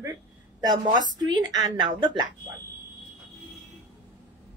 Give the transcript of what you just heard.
The moss green and now the black one.